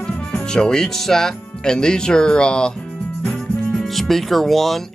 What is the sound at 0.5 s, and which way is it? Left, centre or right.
Speech, centre.